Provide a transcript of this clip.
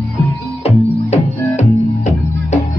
(no speech)